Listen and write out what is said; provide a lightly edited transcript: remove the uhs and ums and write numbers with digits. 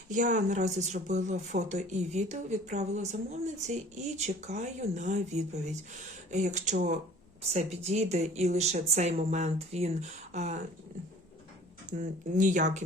Я наразі зробила фото і відео, відправила замовниці і чекаю на відповідь. Якщо все підійде і лише цей момент він ніяким.